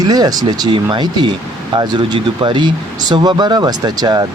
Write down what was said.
दिले असल्याची माहिती आज रोजी दुपारी 12:15 वाजताच्या.